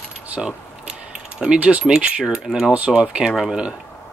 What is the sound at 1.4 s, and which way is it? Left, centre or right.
Speech, centre.